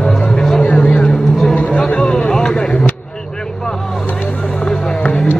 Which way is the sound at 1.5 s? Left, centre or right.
Left.